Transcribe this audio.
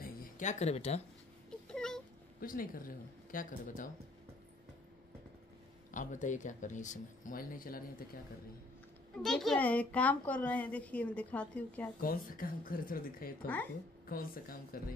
क्या करे बेटा? कुछ नहीं कर रहे हो, क्या कर रहे हो बताओ? आप बताइए क्या कर रही हैं इस समय? मोबाइल नहीं चला रही हैं तो क्या कर रही हैं? देख रहे हैं, काम कर रहे हैं। देखिए मैं दिखाती हूँ क्या। कौन सा काम कर रहे हो, थोड़ा दिखाइए तो आपको। कौन सा काम कर रही हैं?